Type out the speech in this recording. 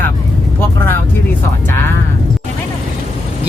กับพวกเราที่รีสอร์ทจ้า